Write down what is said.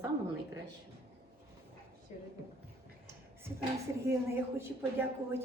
Самого найкращого. Щиро дякую. Світлана Сергіївна, я хочу подякувати.